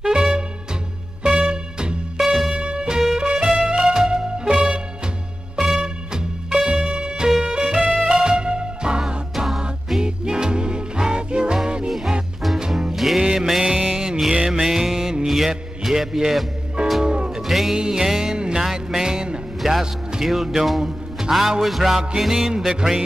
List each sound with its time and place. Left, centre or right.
0.0 s swing music: centre
1.2 s music: centre
2.1 s music: centre
2.5 s music: centre
9.3 s music: centre
12.9 s music: centre
13.2 s music: centre
17.4 s music: centre
19.6 s music: centre